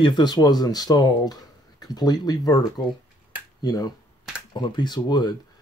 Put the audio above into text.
If this was installed completely vertical, you know, on a piece of wood,